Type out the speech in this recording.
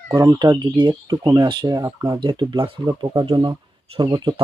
গরমটা যদি একটু কমে আসে, আপনার যেহেতু ব্ল্যাক সোলজার পোকার জন্য সর্বোচ্চ।